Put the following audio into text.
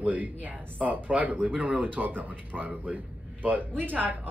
Yes. Privately. We don't really talk that much privately, but we talk.